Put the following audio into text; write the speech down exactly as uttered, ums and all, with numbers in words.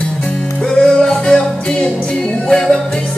Well, I stepped into every place.